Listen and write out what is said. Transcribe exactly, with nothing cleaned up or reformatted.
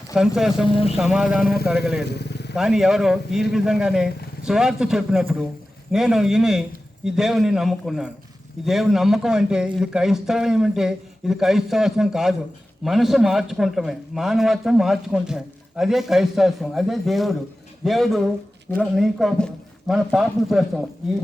సంతోషము సమాధానము కలగలేదు. కానీ ఎవరో ఈ విధంగానే సువార్త చెప్పినప్పుడు నేను విని ఈ దేవుని నమ్ముకున్నాను. ఈ దేవుని నమ్మకం అంటే ఇది క్రైస్తవం ఏమంటే ఇది క్రైస్తవత్వం కాదు, మనసు మార్చుకుంటమే, మానవత్వం మార్చుకుంటమే, అదే క్రైస్తవత్వం, అదే దేవుడు. దేవుడు ఇలా నీకు మన పాపం చేస్తాం ఈ.